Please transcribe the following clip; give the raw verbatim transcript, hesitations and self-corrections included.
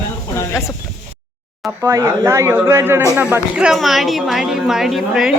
ಎಲ್ಲ ಸೂಪರ್. ಪಾಪ ಎಲ್ಲ ಯೋಗರಾಜಣ್ಣನ ಬಕ್ರ ಮಾಡಿ ಮಾಡಿ ಮಾಡಿ ಫ್ರೆಂಡ್ಸ್.